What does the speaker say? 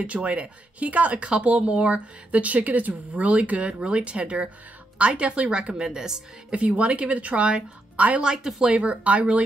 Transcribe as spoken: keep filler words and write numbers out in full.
Enjoyed it. He got a couple more. The chicken is really good, really tender. I definitely recommend this. If you want to give it a try, I like the flavor. I really